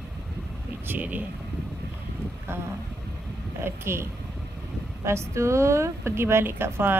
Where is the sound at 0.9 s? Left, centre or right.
Right.